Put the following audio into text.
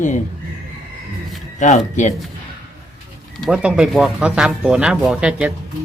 97 บ่ต้องไปบอกเขาสามตัวนะ บอกแค่เจ็ด